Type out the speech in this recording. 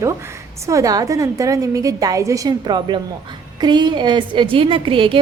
So ಅದಾದ ನಂತರ ನಿಮಗೆ ಡೈಜೆಷನ್ ಪ್ರಾಬ್ಲಮ್ಮು, ಜೀರ್ಣಕ್ರಿಯೆಗೆ.